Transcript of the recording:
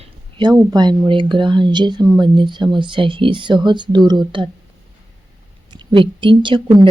या उपायांमुळे ग्रहांशी संबंधित समस्या ही सहज दूर होतात. व्यक्तींच्या.